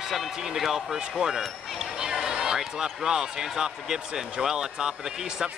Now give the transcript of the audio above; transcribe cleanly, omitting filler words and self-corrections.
17 to go, first quarter. Right to left, Rawls, hands off to Gibson. Joel at top of the key, steps.